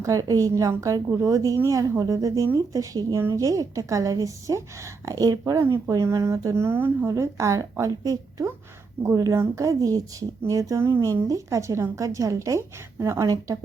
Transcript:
এই লঙ্কার গুঁড়োও দিইনি আর হলুদও দিইনি, তো সেই অনুযায়ী একটা কালার এসছে। আর এরপর আমি পরিমাণ মতো নুন, হলুদ আর অল্প একটু গুঁড়ো লঙ্কা দিয়েছি, যেহেতু আমি মেনলি কাঁচা লঙ্কার ঝালটাই মানে অনেকটা।